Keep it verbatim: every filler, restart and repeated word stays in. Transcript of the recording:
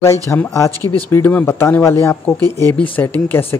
Guys हम आज की भी इस वीडियो में बताने वाले हैं आपको कि A B setting कैसे।